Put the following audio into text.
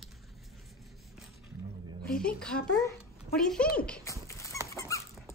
What do you think, Copper? What do you think?